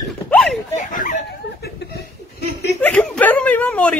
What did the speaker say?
¡Ay! Es que un perro me iba a morir.